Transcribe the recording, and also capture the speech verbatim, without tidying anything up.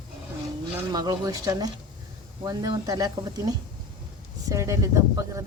ನನ್ನ ಮಗಳಿಗೂ ಇಷ್ಟನೇ. ಒಂದೇ ಒಂದು ತಲೆ ಹಾಕೊಬಿಡ್ತೀನಿ ಸೈಡಲ್ಲಿ ದಪ್ಪಾಗಿರೋದು.